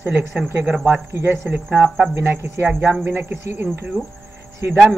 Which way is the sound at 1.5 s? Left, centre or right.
Right.